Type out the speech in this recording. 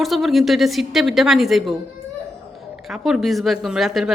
কাপড় চোপড় কিন্তু এটা ছিটটা পিটটা পানি যাইব, কাপড় ভিজবো একদম রাতের বেলা।